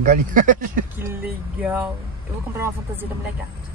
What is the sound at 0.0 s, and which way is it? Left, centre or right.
Speech, right.